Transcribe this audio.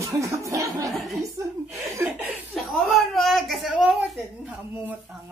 Siya ko man mga kasawa mo, tin mo matanga.